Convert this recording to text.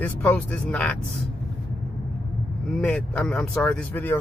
This post is not meant, I'm sorry, this video